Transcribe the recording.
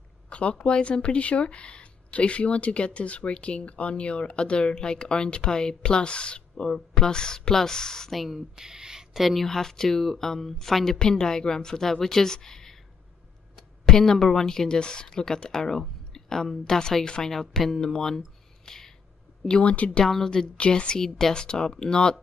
clockwise, I'm pretty sure. So if you want to get this working on your other like OrangePi Plus or Plus Plus thing, then you have to find the pin diagram for that, which is pin number 1. You can just look at the arrow. That's how you find out pin 1. You want to download the Jessie desktop, not